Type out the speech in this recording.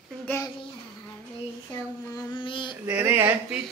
Daddy happy, mummy. धेरै happy.